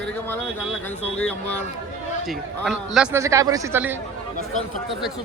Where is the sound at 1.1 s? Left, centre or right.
Centre.